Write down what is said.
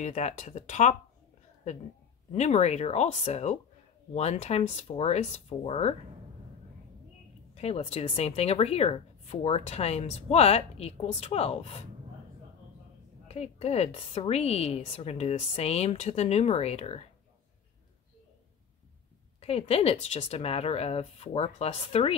Do that to the top, the numerator also. 1 times 4 is 4. Okay, let's do the same thing over here. 4 times what equals 12? Okay, good. 3. So we're going to do the same to the numerator. Okay, then it's just a matter of 4 plus 3.